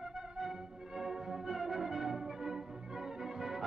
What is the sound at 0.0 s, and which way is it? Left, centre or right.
Music, centre.